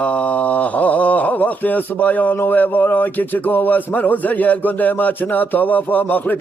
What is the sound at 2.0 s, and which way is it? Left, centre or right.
Speech, left.